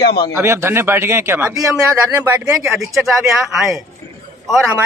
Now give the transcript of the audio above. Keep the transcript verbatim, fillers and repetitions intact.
क्या मांगे? अभी आप धरने बैठ गए हैं, क्या मांगे? अभी हम यहाँ धरने बैठ गए कि अधीक्षक साहब यहाँ आए और हमारे।